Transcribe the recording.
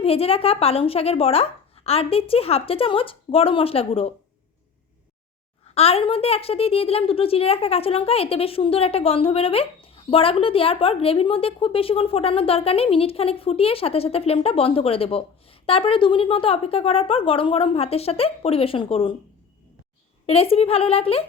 ভেজে রাখা পালং শাকের বড়া আর দিচ্ছি হাফ চা চামচ গরম মশলা গুঁড়ো। আর এর মধ্যে একসাথেই দিয়ে দিলাম দুটো চিড়ে রাখা কাঁচা লঙ্কা, এতে বেশ সুন্দর একটা গন্ধ বেরোবে। বড়াগুলো দেওয়ার পর গ্রেভির মধ্যে খুব বেশিক্ষণ ফোটানোর দরকার নেই, মিনিট খানেক ফুটিয়ে সাথে সাথে ফ্লেমটা বন্ধ করে দেবো। তারপরে 2 মিনিট মতো অপেক্ষা করার পর গরম গরম ভাতের সাথে পরিবেশন করুন। রেসিপি ভালো লাগলে